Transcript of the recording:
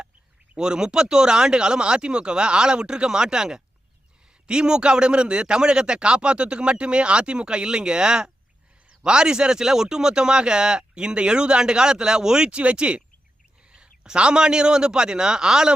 ஒரு 31 ஆண்டு காலம் அதிமுகவை ஆள விட்டுருக்க மாட்டாங்க. திமுகவிடமிருந்து தமிழகத்தை காப்பாற்றுறதுக்கு மட்டுமே அதிமுக இல்லைங்க. வாரிசு அரசில் ஒட்டுமொத்தமாக இந்த 70 ஆண்டு காலத்தில் ஒழிச்சு வச்சு சாமானியரும் வந்து பார்த்தீங்கன்னா ஆள.